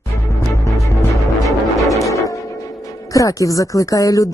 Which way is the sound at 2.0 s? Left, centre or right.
Left.